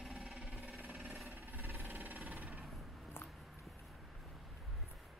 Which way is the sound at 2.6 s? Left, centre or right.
Centre.